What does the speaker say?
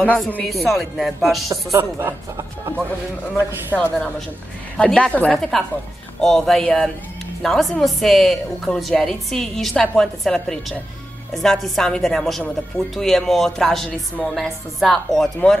One su mi solidne, baš su suve. Mogla bi mleko za tela da namažem. Pa ništa, Dakle. Znate kako? Nalazimo se u Kaluđerici i šta je poenta cele priče? Znate i sami da ne možemo da putujemo, tražili smo mesto za odmor.